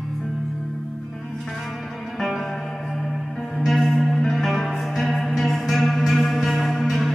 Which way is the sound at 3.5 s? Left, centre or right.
Centre.